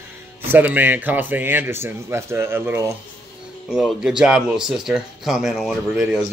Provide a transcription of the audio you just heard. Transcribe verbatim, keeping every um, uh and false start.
Southern Man Coffee Anderson left a, a little, a little good job, little sister, comment on one of her videos.